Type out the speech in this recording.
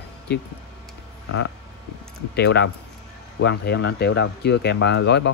Chứ đó, triệu đồng hoàn thiện là 1 triệu đồng, chưa kèm gói bảo.